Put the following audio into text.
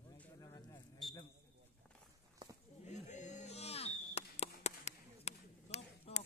एकदम।